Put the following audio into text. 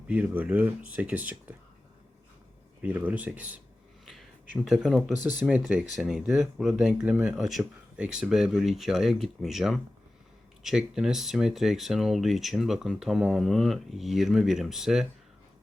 1 bölü 8 çıktı. 1 bölü 8. Şimdi tepe noktası simetri ekseniydi. Burada denklemi açıp eksi b bölü 2a'ya gitmeyeceğim. Çektiniz, simetri ekseni olduğu için bakın tamamı 20 birimse.